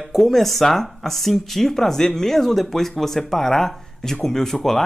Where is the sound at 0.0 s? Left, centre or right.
Centre.